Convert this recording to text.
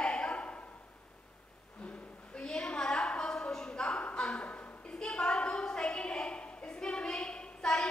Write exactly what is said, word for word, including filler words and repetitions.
आएगा। तो ये हमारा फर्स्ट क्वेश्चन का आंसर। इसके बाद जो सेकंड है, इसमें हमें सारी।